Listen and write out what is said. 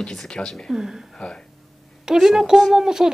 気づき始め、はい。鳥の肛門もそう。